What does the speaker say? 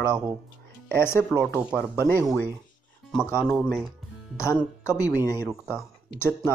हो, ऐसे प्लॉटों पर बने हुए मकानों में धन कभी भी नहीं रुकता। जितना।